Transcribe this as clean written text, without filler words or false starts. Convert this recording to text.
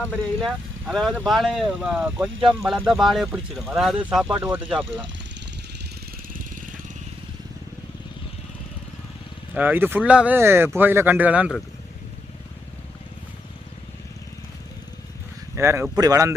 பெரிய இலை, அதாவது வாழை கொஞ்சம் வளர்ந்தா வாழையை பிடிச்சிடும். அதாவது சாப்பாடு போட்டு சாப்பிடலாம். இது ஃபுல்லாகவே புகையில கண்டுகளான் இருக்கு. வேற எப்படி வளர்ந்து.